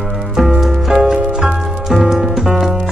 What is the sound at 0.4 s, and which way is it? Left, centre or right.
Music, centre.